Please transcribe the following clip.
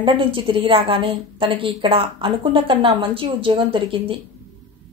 London నుంచి తిరిగి రాగానే తనకి ఇక్కడ అనుకున్న కన్నా మంచి ఉద్యోగం దొరికింది.